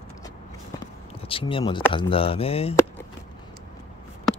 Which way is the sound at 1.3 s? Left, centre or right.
Centre.